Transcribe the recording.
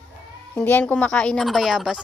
Hindi yan kumakain ng bayabas.